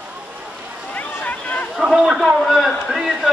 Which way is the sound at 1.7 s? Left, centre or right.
Centre.